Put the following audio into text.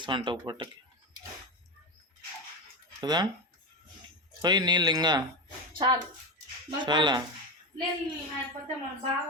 అంటావు పొట్టకి కదా. పోయి నీళ్ళు ఇంకా. చాలు. చాలా. నేను లేకపోతే మన బావ.